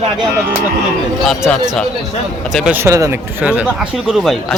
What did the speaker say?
আগে আমরা গরুগুলো কিনে ফেলি। আচ্ছা আচ্ছা আচ্ছা, এবার সরে যান, একটু সরে যান। গরুগুলো 80 গরু ভাই।